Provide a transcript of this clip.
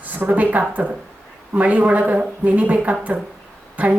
ಸುಡಬೇಕಾಗ್ತದೆ, ಮಳೆ ಒಳಗೆ ನೆನಿಬೇಕಾಗ್ತದೆ.